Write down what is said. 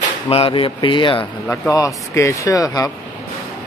มาเรียเปีย แล้วก็ Skechers ครับ